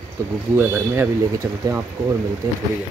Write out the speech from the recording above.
तो गुग्गू है घर में, अभी लेके चलते हैं आपको और मिलते हैं थोड़ी देर।